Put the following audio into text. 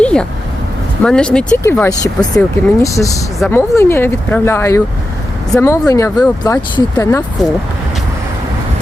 У мене ж не тільки ваші посилки, мені ще ж замовлення я відправляю. Замовлення ви оплачуєте на ФОП.